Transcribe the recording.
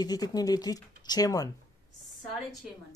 थी, कितनी ली थी? 6 मन। 6.5 मन।